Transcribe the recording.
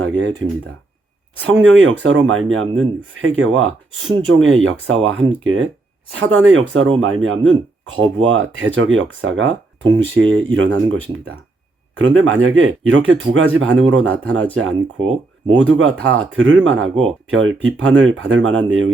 됩니다. 성령의 역사로 말미암는 회개와 순종의 역사와 함께 사단의 역사로 말미암는 거부와 대적의 역사가 동시에 일어나는 것입니다. 그런데 만약에 이렇게 두 가지 반응으로 나타나지 않고 모두가 다 들을 만하고 별 비판을 받을 만한 내용이